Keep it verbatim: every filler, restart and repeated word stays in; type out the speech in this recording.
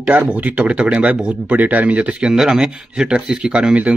Tyre बहुत ही तगड़े तगड़े हैं भाई, बहुत बड़े टायर मिल जाते हैं इसके अंदर हमें, जैसे ट्रक इसकी कार में मिलते हैं।